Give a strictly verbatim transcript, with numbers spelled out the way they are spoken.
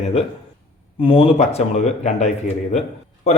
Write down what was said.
മൂന്ന് പച്ചമുളക് രണ്ടായി കീറിയത്. ഒരു.